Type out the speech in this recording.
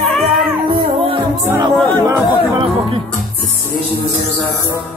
Vai lá um pouquinho, vai lá um pouquinho, vai lá um pouquinho.